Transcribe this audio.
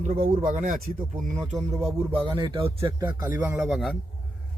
বাবুর বাগানে আছি। তো পূর্ণচন্দ্রবাবুর বাগানে এটা হচ্ছে একটা কালীবাংলা বাগান।